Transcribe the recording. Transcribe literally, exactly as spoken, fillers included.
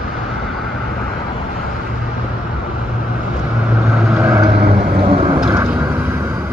(no speech)